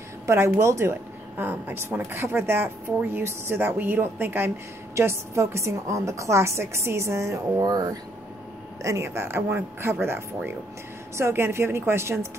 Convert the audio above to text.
But I will do it. I just want to cover that for you so that way you don't think I'm just focusing on the classic season or any of that. I want to cover that for you. So again, if you have any questions,